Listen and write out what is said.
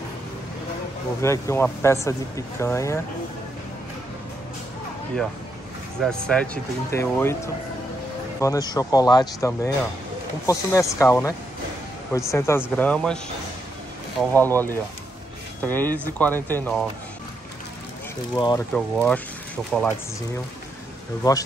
Vou ver aqui uma peça de picanha. Aqui, ó, 17,38. Pano de chocolate também, ó. Como fosse um Nescau, né? 800 gramas. Olha o valor ali, ó. 3,49. Chegou a hora que eu gosto, chocolatezinho. Eu gosto.